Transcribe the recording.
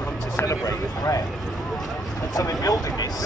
Come to celebrate the prayer. And so in building this,